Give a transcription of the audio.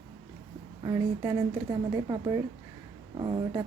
आणि त्यानंतर त्यामध्ये पापड टाक.